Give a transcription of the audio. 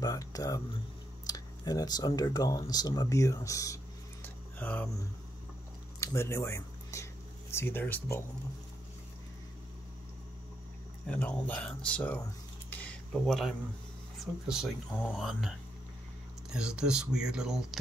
But and it's undergone some abuse. But anyway, see, there's the bulb and all that. So, but what I'm focusing on is this weird little